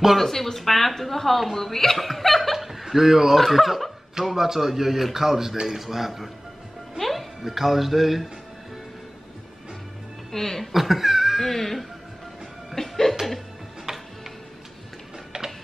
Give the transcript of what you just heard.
Because he was fine through the whole movie. Yo, okay. Tell me about your college days. What happened? Hmm? The college days? Mm. Mm.